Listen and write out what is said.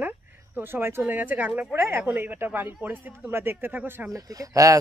তো সবাই চলে গেছে গাংনাপুরে। এখন এইবারটা বাড়ির পরিস্থিতি তোমরা দেখতে থাকো সামনের থেকে। হ্যাঁ।